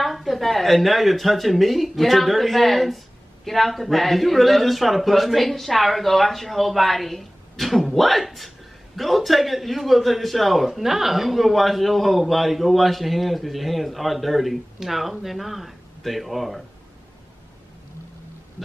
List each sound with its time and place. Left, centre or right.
0.0 s a man's voice: centre